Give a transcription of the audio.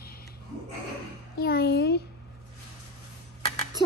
Nine.